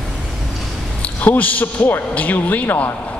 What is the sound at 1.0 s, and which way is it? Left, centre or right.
A man's voice, left.